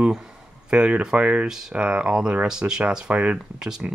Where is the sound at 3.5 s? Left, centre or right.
Centre.